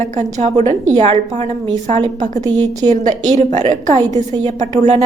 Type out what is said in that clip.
கஞ்சாவுடன் யாழ்ப்பாணம் மீசாலை பகுதியைச் சேர்ந்த இருவர் கைது செய்யப்பட்டுள்ளனர்.